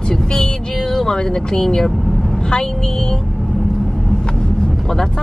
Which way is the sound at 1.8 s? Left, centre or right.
Centre.